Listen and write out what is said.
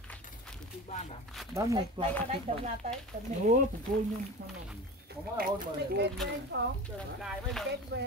បានណា ដល់មកគាត់ ទៅណាទៅ អូបង្គោលខ្ញុំខាងនោះ មកអូនមើល គេវែងផង កាយវិញ គេវែង។